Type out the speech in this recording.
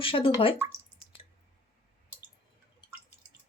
সুস্বাদু হয়।